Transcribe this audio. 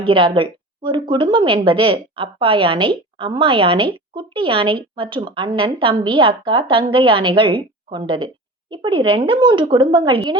வாழ்கிறார்கள். ஒரு குடும்பம் என்பது அப்பா யானை, அம்மா யானை, குட்டி யானை மற்றும் அண்ணன், தம்பி, அக்கா, தங்கை யானைகள் கொண்டது. இப்படி 2-3 குடும்பங்கள்.